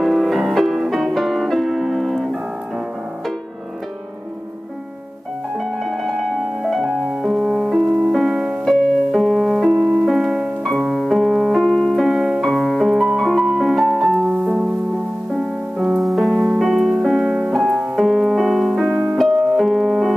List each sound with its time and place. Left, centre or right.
0.0 s music: centre
5.6 s music: centre
10.8 s piano: centre
12.1 s piano: centre
12.4 s piano: centre
12.8 s music: centre
14.2 s music: centre
16.0 s music: centre